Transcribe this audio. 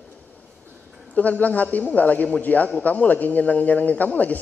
Tuhan bilang hatimu nggak lagi muji aku, kamu lagi nyeneng-nyenengin, kamu lagi.